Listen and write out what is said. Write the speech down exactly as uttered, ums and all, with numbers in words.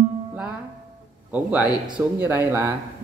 La. Cũng vậy, xuống dưới đây là.